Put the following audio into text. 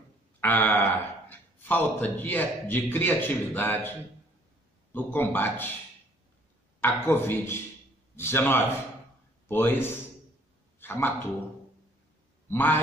A falta de criatividade no combate à Covid-19, pois já matou mais.